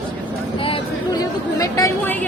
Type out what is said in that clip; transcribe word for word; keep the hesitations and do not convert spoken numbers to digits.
হ্যাঁ, পুকুর যেহেতু ঘুমের টাইম হয়ে গেছে।